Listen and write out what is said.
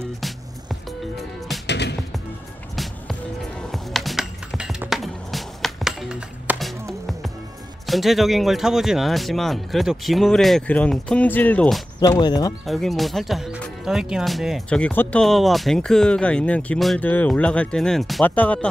전체적인 걸 타보진 않았지만 그래도 기물의 그런 품질도라고 해야 되나? 아, 여기 뭐 살짝 떠있긴 한데 저기 쿼터와 뱅크가 있는 기물들 올라갈 때는 왔다 갔다.